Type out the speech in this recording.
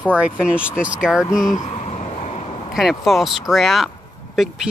Before I finish this garden, kind of fall scrap, big piece.